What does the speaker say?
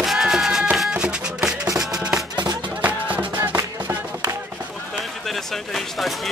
Importante, interessante a gente estar aqui.